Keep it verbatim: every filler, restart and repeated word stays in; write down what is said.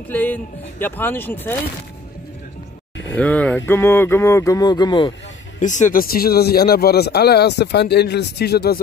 Kleinen japanischen Zelt. Ja, Gummo, Gummo, Gummo, Gummo. Wisst ihr, das T-Shirt, was ich anhabe, war das allererste Fund Angels T-Shirt, was